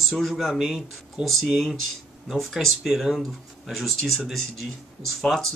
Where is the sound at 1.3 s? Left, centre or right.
Centre.